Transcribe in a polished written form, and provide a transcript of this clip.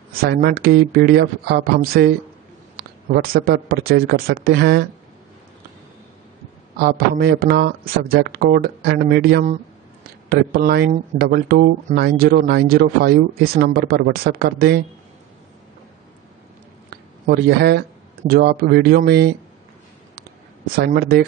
Assignment की PDF आप हमसे व्हाट्सएप पर परचेज कर सकते हैं। आप हमें अपना subject code and medium 9992290905 इस नंबर पर व्हाट्सएप कर दें। और यह जो आप वीडियो में असाइनमेंट देख